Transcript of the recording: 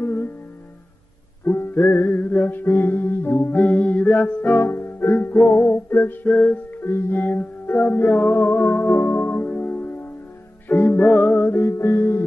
Puterea și iubirea sa încopleșesc ființa mea și mă ridică.